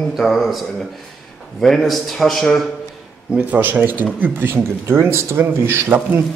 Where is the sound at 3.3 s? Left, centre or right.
Right.